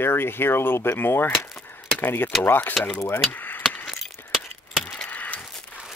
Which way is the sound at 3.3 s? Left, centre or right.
Left.